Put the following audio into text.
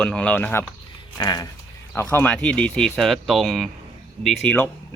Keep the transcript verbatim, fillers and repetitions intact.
ของเรานะครับ อ่า เอาเข้ามาที่ DC Surge ตรง DC ลบ